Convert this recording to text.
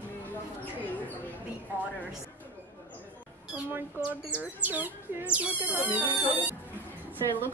Move to the otters. Oh my god, they are so cute. Look at that. So it looks